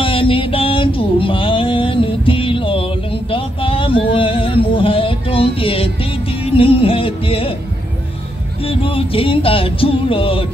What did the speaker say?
Mi đang chủ mà nữ thi lò lần đó cá mùa mùa hè trong địa tí tí nâng hè địa lu chính ta chú lò.